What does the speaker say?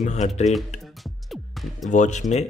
Heart rate watch में।